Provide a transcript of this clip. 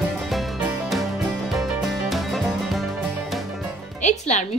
Etler.